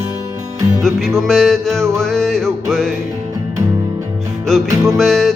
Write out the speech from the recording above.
The people made their way away. The people made.